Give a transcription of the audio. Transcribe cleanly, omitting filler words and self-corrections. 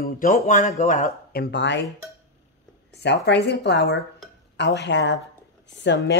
Don't want to go out and buy self-rising flour, I'll have some.